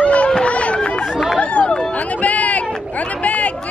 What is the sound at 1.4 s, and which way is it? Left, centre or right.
Chatter, left.